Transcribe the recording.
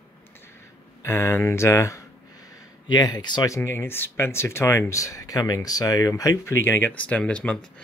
And yeah, exciting and expensive times coming. So I'm hopefully going to get the stem this month.